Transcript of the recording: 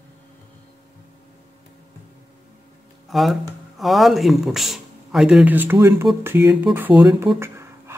Are all inputs, either it is 2 input, 3 input, 4 input.